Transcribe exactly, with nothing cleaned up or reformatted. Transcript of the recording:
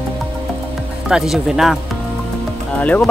Tại thị trường Việt Nam. À, nếu các